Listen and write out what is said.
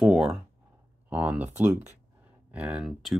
4 on the Fluke and 2.